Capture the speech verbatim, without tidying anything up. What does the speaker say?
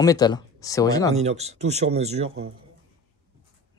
En métal, c'est original. Ouais, en inox, tout sur mesure.